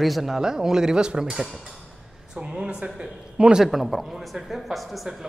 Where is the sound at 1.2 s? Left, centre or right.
Centre.